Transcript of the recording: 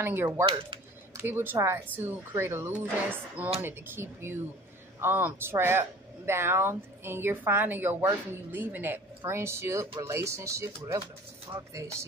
Your worth. People try to create illusions, wanted to keep you trapped, bound, and you're finding your worth and you leaving that friendship, relationship, whatever the fuck that shit.